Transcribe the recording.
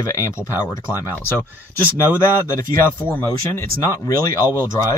Give it ample power to climb out. So just know that if you have 4Motion, it's not really all-wheel drive.